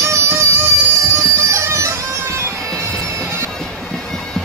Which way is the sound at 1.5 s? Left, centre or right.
Right.